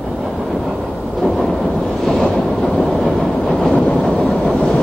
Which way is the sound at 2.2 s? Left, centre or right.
Centre.